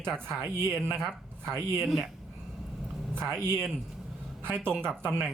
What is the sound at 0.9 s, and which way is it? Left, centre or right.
Speech, centre.